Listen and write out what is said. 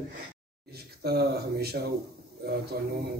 عشق تاں ہمیشہ تہانوں۔